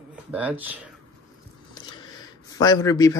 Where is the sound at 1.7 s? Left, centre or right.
Centre.